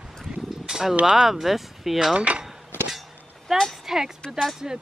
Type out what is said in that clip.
I love this field. That's Tex, but that's a